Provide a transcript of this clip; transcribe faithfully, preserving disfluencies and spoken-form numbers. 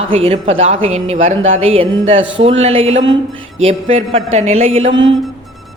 இருப்பதாக எண்ணி வருந்தாதே. எந்த சூழ்நிலையிலும் எப்பேற்பட்ட நிலையிலும்.